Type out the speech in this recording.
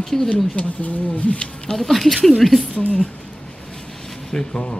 켜고 들어오셔가지고 나도 깜짝 놀랐어. 그러니까.